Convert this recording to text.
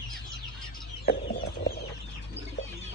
(no speech)